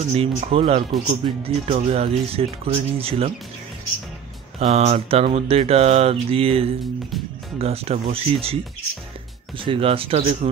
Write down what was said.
নিমখোল আর cocopeat দিয়ে টবে আগেই সেট করে নিয়েছিলাম, আর তার মধ্যে এটা দিয়ে গাছটা বসিয়েছি। সেই গাছটা দেখুন।